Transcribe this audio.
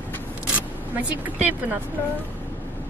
マジックテープなった。